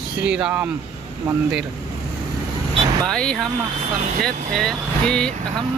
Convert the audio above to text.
श्री राम मंदिर। भाई हम समझे थे कि हम।